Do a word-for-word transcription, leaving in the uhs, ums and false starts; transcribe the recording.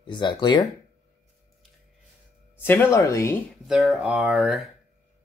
Is that clear? Similarly, there are